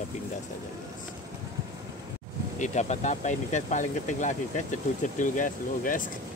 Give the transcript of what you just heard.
Pindah saja guys. Ini dapat apa ini guys? Paling keting lagi guys, jedul-jedul guys, lo guys.